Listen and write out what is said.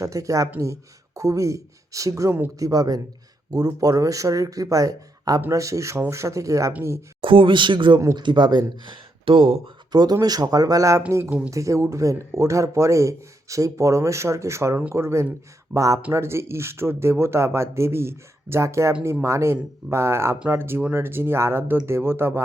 থেকে আপনি খুবই শীঘ্র মুক্তি পাবেন। গুরু পরমেশ্বরের কৃপায় আপনার সেই সমস্যা থেকে আপনি খুবই শীঘ্র মুক্তি পাবেন। তো প্রথমে সকালবেলা আপনি ঘুম থেকে উঠবেন, ওঠার পরে সেই পরমেশ্বরকে স্মরণ করবেন বা আপনার যে ইষ্ট দেবতা বা দেবী যাকে আপনি মানেন বা আপনার জীবনের যিনি আরাধ্য দেবতা বা।